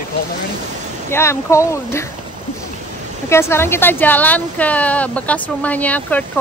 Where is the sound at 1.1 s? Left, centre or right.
Centre.